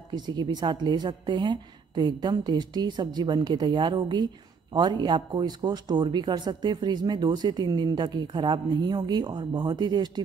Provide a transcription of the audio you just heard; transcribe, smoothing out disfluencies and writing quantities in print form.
किसी के भी साथ ले सकते हैं। तो एकदम टेस्टी सब्जी बन के तैयार होगी। और ये आपको इसको स्टोर भी कर सकते हैं फ्रिज में, 2 से 3 दिन तक ये ख़राब नहीं होगी और बहुत ही टेस्टी।